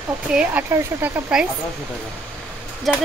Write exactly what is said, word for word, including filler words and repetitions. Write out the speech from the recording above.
ওকে, আঠারোশো টাকা প্রাইস। আঠারোশো টাকা। যাদের।